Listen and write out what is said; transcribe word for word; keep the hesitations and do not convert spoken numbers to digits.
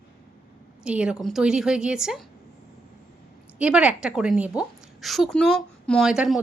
এই এরকম তৈরি হয়ে গিয়েছে। এবার একটা করে নেব শুকনো ময়দার মধ্যে।